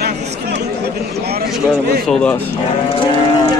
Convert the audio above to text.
Shularimiz savdosi.